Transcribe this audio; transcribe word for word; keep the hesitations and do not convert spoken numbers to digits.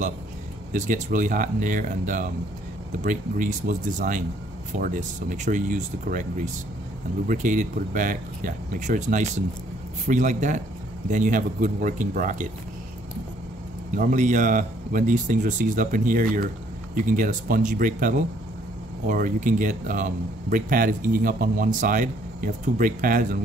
Up. This gets really hot in there, and um, the brake grease was designed for this, so make sure you use the correct grease and lubricate it, put it back. Yeah, make sure it's nice and free like that. Then you have a good working bracket. Normally, uh, when these things are seized up in here, you're you can get a spongy brake pedal, or you can get um, brake pad is eating up on one side. You have two brake pads and